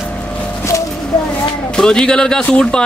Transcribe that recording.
फिरोजी कलर का सूट।